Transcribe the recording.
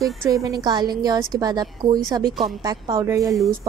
एक ट्रे में निकालेंगे और उसके बाद आप कोई सा भी कॉम्पैक्ट पाउडर या लूज़।